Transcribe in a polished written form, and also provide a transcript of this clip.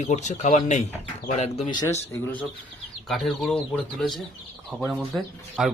করছে, খাবার নেই, খাবার একদমই শেষ। এগুলো সব কাঠের গুঁড়ো উপরে তুলেছে খাবারের মধ্যে। আর।